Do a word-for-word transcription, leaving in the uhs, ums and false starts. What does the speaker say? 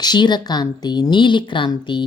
ಕ್ಷೀರಕ್ರಾಂತಿ, ನೀಲಿ ಕ್ರಾಂತಿ.